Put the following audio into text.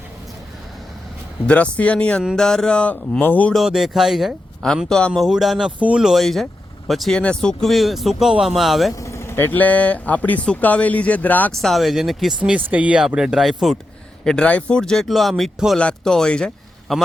દ્રશ્યની અંદર મહુડો દેખાય છે. આમ તો આ મહુડાના ફૂલ હોય છે, પછી એને સૂકવવામાં આવે એટલે આપણી સુકાવેલી જે દ્રાક્ષ આવે, જેને કિસમિસ કહીએ આપણે, ડ્રાયફ્રૂટ, એ ડ્રાયફ્રૂટ જેટલો આ મીઠો લાગતો હોય છે.